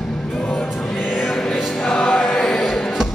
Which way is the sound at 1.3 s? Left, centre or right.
Centre.